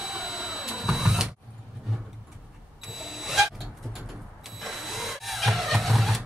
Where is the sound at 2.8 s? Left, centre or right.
Centre.